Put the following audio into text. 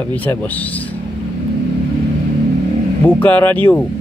Bisa bos. Buka radio.